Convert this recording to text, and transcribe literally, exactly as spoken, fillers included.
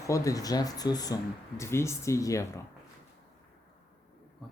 Входить вже в цю суму двісті євро.